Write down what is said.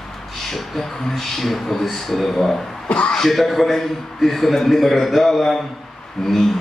Що так вона щиро колись коливала, що так вона тихо над ними ридала, ні.